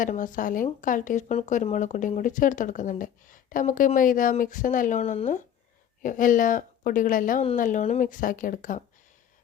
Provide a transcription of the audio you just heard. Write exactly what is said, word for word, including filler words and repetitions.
ഗരം മസാലയും കാൽ ടീസ്പൂൺ കുരുമുളക് പൊടിയും കൂടി ചേർത്ത് കൊടുക്കുന്നുണ്ട്. നമുക്ക് മൈദ മിക്സ് നല്ലോണം ഒന്ന് എല്ലാ പൊടികളെല്ലാം ഒന്ന് നല്ലോണം മിക്സാക്കി എടുക്കാം.